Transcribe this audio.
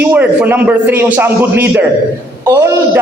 Keyword for number 3, unsa ang good leader? All the